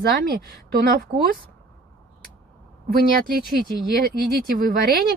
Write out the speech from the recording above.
То на вкус вы не отличите, едите вы вареник.